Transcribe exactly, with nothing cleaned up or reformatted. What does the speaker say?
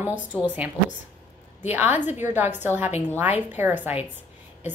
Normal stool samples. The odds of your dog still having live parasites is